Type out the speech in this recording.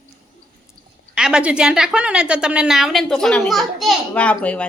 આ બાજુ ધ્યાન રાખવાનું ને, તો તમને ના આવડે ને તો પણ આવડી જાય. વાહ ભાઈ વાહ.